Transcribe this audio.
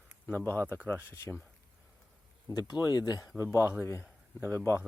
Набагато краще, ніж диплоїди вибагливі, невибагливі.